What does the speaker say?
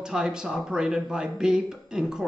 Types operated by Beep Inc.